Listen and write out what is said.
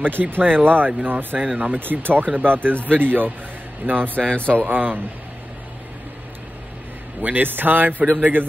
I'm gonna keep playing live, you know what I'm saying? And I'm gonna keep talking about this video, you know what I'm saying? So, when it's time for them niggas